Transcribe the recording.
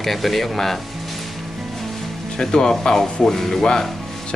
แกงตัวนี้ออกมา ใช้ตัวเป่าฝุ่นหรือว่า